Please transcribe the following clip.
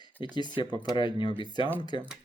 Якісь є попередні обіцянки.